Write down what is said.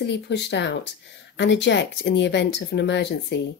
Easily pushed out and eject in the event of an emergency.